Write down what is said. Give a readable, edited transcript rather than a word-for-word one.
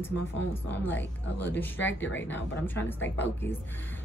To my phone, so I'm like a little distracted right now, but I'm trying to stay focused.